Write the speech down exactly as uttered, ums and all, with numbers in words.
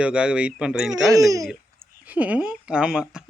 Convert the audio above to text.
வீடியோக்காக வெயிட் பண்ணுறீங்களுக்காக இந்த வீடியோ. ஆமாம்.